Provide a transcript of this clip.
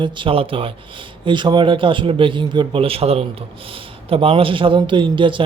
চালাতে হয়। এই সময়টাকে আসলে ব্রেকিং পিরিয়ড বলে সাধারণত। তা বাংলাদেশে সাধারণত ইন্ডিয়া।